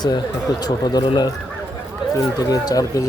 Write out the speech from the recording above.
একটু ছোট ধরনের 3 থেকে 4 কেজি।